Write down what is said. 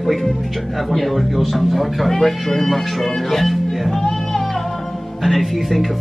We can have one of your songs. Okay, Retro Muxroom, yeah. Yeah. And then if you think of